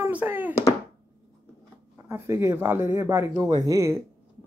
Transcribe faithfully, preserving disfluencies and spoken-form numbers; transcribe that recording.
What I'm saying? I figure if I let everybody go ahead.